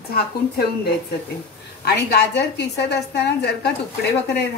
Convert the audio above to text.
झाकून ठेवून द्यायचं ते. आणि गाजर किसत असताना जर का तुकडे वगैरे